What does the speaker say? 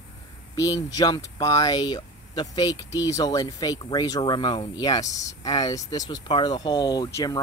Being jumped by the fake Diesel and fake Razor Ramon. Yes, as this was part of the whole Jim